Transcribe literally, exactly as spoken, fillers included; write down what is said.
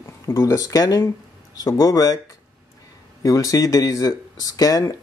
Do the scanning. So go back, you will see there is a scan.